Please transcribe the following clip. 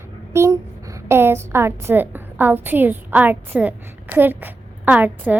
1000 artı 600 artı 40 artı.